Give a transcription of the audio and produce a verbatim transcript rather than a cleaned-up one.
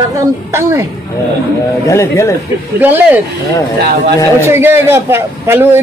Kantang eh. Uh, galit, galit. Galit. Ah, O sige, pa, paluin.